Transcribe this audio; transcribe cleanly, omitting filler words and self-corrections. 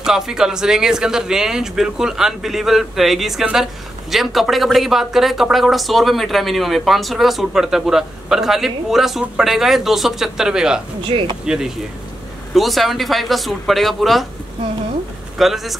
काफी कलर्स रहेंगे इसके अंदर, रेंज बिल्कुल अनबिलीवेबल रहेगी इसके अंदर। जब हम कपड़े की बात करें, कपड़ा 100 रुपए मीटर है मिनिमम है, 500 रुपए का सूट पड़ता है पूरा, पर खाली पूरा सूट पड़ेगा ये 275 रुपए का जी। ये देखिए 275 का सूट पड़ेगा पूरा। कलर्स।